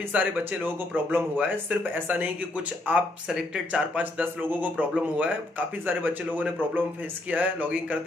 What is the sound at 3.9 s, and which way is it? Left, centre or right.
Speech, right.